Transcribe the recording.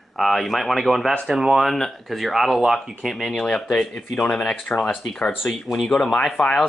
You might want to go invest in one because you're out of luck. You can't manually update if you don't have an external SD card. So when you go to My Files,